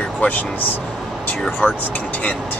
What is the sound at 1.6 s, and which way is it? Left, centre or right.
Speech, left.